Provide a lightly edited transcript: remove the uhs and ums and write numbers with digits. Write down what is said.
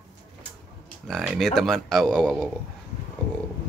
Nah, ini teman, au, au, au, au.